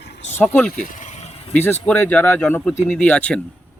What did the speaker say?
সকলকে, বিশেষ করে যারা জনপ্রতিনিধি আছেন।